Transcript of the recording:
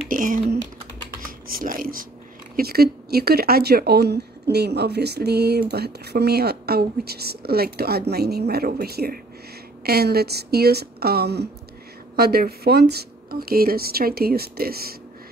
TNSlides. You could add your own name, obviously, but for me, I would just like to add my name right over here. And let's use other fonts. Okay, let's try to use this.